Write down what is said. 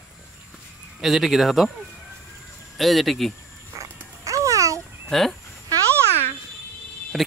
এই যেটা কি দেখো তো, এই যেটা কি? হ্যাঁ, এটা।